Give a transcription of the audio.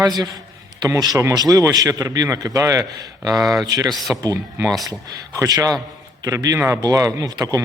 Газів, тому що, можливо, ще турбіна кидає через сапун масло. Хоча турбіна була, ну, в такому.